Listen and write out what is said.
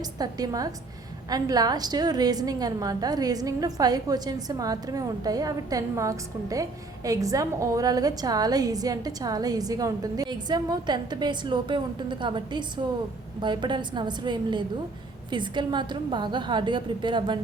30 marks. And last reasoning అనమాట. రీజనింగ్లో 5 questions మాత్రమే ఉంటాయి, అవి 10 మార్క్స్కి ఉంటాయి. ఎగ్జామ్ ఓవరాల్గా చాలా ఈజీ అంటే చాలా ఈజీగా ఉంటుంది. Exam 10th base లోపే ఉంటుంది కాబట్టి సో భయపడాల్సిన అవసరం ఏం లేదు. ఫిజికల్ మాత్రం బాగా హార్డ్గా ప్రిపేర్ అవ్వండి.